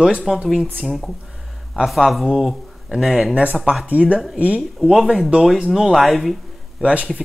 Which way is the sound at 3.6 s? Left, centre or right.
Centre.